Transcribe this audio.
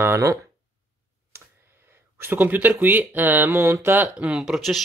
Mano. Questo computer qui monta un processore.